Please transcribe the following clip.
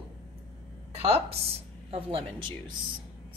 Cups of lemon juice.